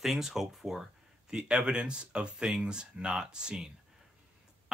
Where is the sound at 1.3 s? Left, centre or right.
Centre.